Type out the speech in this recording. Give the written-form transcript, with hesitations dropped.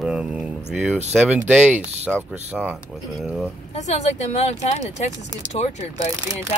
Review 7 days soft croissant with vanilla. That sounds like the amount of time that Texans get tortured by being